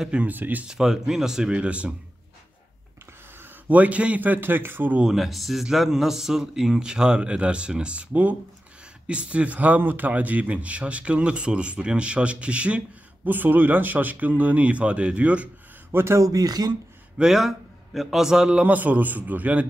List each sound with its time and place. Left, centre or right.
0.2 s speech: right
0.7 s speech: centre
3.6 s speech: right
5.0 s a man's voice: centre; by 13.3 s right
13.3 s speech: right
15.9 s speech: right
17.2 s a man's voice: centre
18.5 s speech: right